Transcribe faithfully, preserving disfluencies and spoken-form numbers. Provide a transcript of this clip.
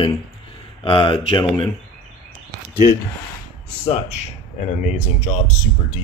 Uh, gentleman did such an amazing job, super